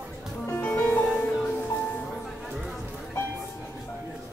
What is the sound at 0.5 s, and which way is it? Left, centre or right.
Music, left.